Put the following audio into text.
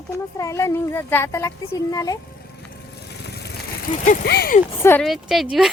कोणच राहिलं निघ जाता लागते शिन्नाले. सर्वेच्या जीव.